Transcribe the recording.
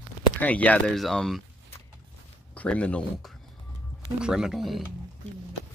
Yeah, there's criminal. Criminal.